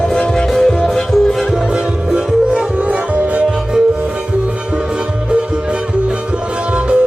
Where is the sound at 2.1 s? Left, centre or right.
Centre.